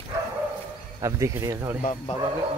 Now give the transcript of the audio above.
अब दिख रही है थोड़े। बाबा।